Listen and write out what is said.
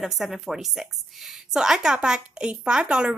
Of $7.46. So I got back a $5.